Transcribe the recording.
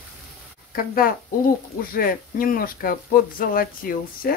Когда лук уже немножко подзолотился,